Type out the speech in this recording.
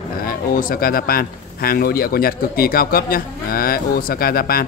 Đấy, Osaka Japan, hàng nội địa của Nhật cực kỳ cao cấp nhá. Đấy, Osaka Japan.